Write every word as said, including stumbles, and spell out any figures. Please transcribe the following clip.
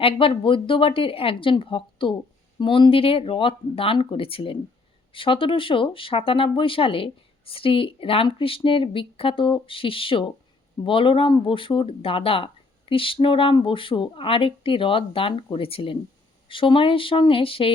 একবার বৈদ্যবাটির একজন ভক্ত মন্দিরে রথ দান করেছিলেন। সতেরোশো সাতানব্বই সালে শ্রী রামকৃষ্ণের বিখ্যাত শিষ্য বলরাম বসুর দাদা কৃষ্ণরাম বসু আরেকটি রথ দান করেছিলেন। সময়ের সঙ্গে সেই।